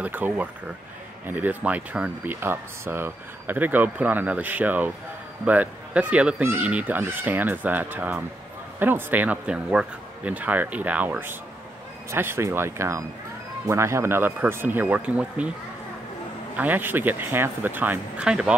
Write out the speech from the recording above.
The coworker, and it is my turn to be up, so I better go put on another show. But that's the other thing that you need to understand is that I don't stand up there and work the entire 8 hours. It's actually like when I have another person here working with me, I actually get half of the time kind of.